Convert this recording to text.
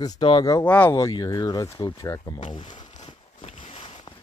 This dog out. Well, you're here. Let's go check him out.